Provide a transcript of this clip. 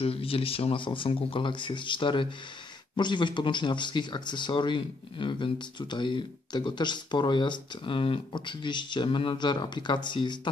Widzieliście ją na Samsungu Galaxy S4. Możliwość podłączenia wszystkich akcesorii, więc tutaj tego też sporo jest. Oczywiście menadżer aplikacji.